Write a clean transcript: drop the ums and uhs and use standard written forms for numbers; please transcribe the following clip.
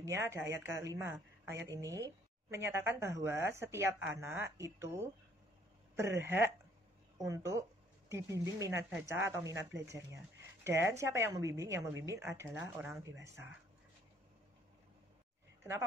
Ada ayat kelima. Ayat ini menyatakan bahwa setiap anak itu berhak untuk dibimbing minat baca atau minat belajarnya. Dan siapa yang membimbing? Yang membimbing adalah orang dewasa. Kenapa?